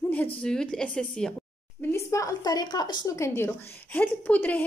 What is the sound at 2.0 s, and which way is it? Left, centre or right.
Speech, left.